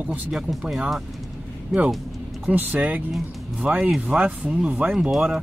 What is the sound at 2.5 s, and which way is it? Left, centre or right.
Speech, right.